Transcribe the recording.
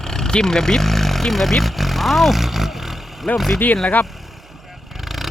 จิ้มและบิดจิ้มและบิดเอา เริ่มสีดินแล้วครับ